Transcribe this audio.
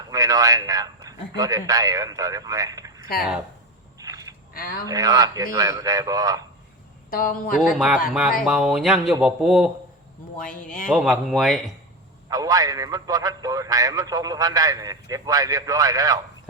ไม่น้อยนะก็ได้ใส่มันต่อได้ไหม ค่ะ ครับ เอา แต่ว่าเขียนไว้บ่ได้บ่ ตองวด ปูหมาก รัฐบาล หมาก ไทย เมายั่งอยู่บ่ปู มวยเนี่ย โอ้หมากมวย เอาไว้นี่มันตัวท่านเปิดให้มันส่งมาท่านได้นี่เก็บไว้เรียบร้อยแล้ว ค